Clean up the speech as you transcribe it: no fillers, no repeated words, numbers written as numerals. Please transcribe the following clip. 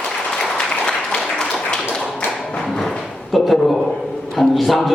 끝으로 한 2, 3주.